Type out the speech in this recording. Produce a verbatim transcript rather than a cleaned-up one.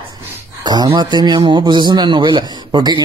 Cálmate, mi amor, pues es una novela. Porque